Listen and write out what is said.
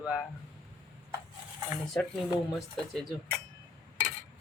અને ચટણી બહુ મસ્ત છે જો.